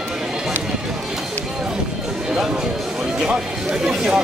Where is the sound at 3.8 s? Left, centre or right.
Centre.